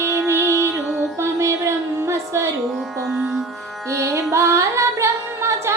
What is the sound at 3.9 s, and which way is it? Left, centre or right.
Music, right.